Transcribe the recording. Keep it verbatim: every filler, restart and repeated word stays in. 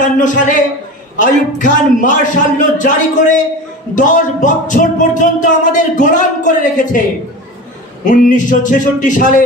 সালে আইয়ুব খান মার্শাল ল জারি করে দশ বছর পর্যন্ত আমাদের গোলাম করে রেখেছে। উনিশশো ছেষট্টি সালে।